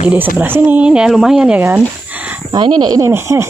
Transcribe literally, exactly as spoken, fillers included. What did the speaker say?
Di sebelah sini ya lumayan ya kan. Nah ini nih, ini nih, ini.